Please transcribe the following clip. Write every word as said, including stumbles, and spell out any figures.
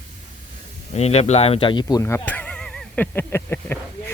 อันนี้เรียบลายมาจากญี่ปุ่นครับ